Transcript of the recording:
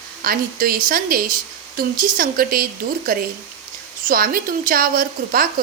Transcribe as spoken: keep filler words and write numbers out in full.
आणि ते संदेश तुमची संकटे दूर करेल. स्वामी तुमच्यावर कृपा करो.